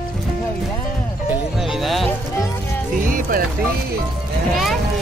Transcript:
Feliz Navidad. Feliz Navidad. Sí, para ti. Gracias.